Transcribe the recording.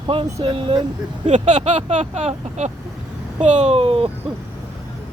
Yapan sen lan. Oh.